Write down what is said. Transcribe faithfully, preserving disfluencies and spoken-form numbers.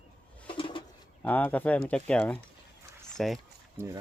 อ่ากาแฟมันจะแก้วไหมใส่ นี่.